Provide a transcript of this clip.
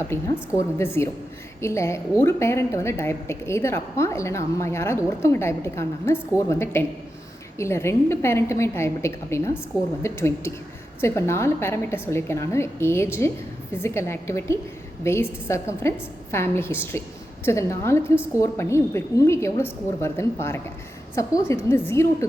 அப்படின்னா ஸ்கோர் வந்து 0. இல்லை ஒரு பேரண்ட் வந்து டயபெட்டிக், எதர் அப்பா இல்லைன்னா அம்மா யாராவது ஒருத்தவங்க டயபெட்டிக் ஆனாங்கன்னா ஸ்கோர் வந்து 10. இல்லை ரெண்டு பேரண்ட்டுமே டயபெட்டிக் அப்படின்னா ஸ்கோர் வந்து 20. ஸோ இப்போ நாலு பேராமீட்டர் சொல்லியிருக்கேன் நான்: age, physical activity, waist circumference, family history. So இதை நாலுத்தையும் ஸ்கோர் பண்ணி உங்களுக்கு எவ்வளோ ஸ்கோர் வருதுன்னு பாருங்கள். சப்போஸ் இது வந்து 0 டு